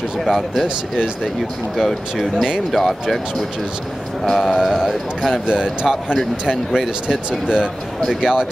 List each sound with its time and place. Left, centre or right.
0.2 s speech: centre
2.1 s speech: centre
2.7 s speech: centre
5.5 s a man's voice: centre